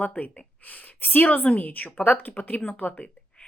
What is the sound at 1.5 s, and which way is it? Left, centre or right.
A woman's voice, left.